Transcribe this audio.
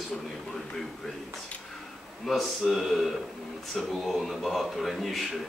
Визвольної боротьби українців. У нас це було набагато раніше.